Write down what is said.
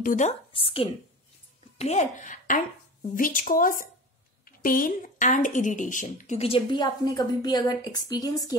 To the skin. Clear? And which cause pain and irritation, क्योंकि जब भी आपने कभी भी अगर एक्सपीरियंस किया।